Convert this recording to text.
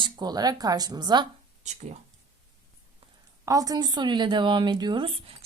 Şıkkı olarak karşımıza çıkıyor. Altıncı soruyla devam ediyoruz.